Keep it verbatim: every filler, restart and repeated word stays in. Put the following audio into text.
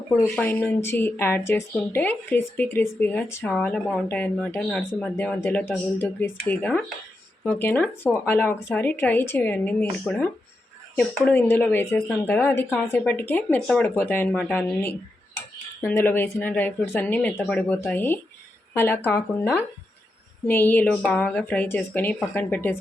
అప్పుడు పైనుంచి యాడ్ చేసుకుంటే క్రిస్పీ క్రిస్పీగా చాలా బాగుంటాయి అన్నమాట. నట్స్ మధ్య మధ్యలో తగులుతూ క్రిస్పీగా, ఓకేనా? సో అలా ఒకసారి ట్రై చేయండి మీరు కూడా. ఎప్పుడు ఇందులో వేసేస్తాం కదా, అది కాసేపటికే మెత్తబడిపోతాయి అన్నమాట. అన్నీ అందులో వేసిన డ్రై ఫ్రూట్స్ అన్నీ మెత్తబడిపోతాయి. అలా కాకుండా నెయ్యిలో బాగా ఫ్రై చేసుకొని పక్కన పెట్టేసుకుంటే.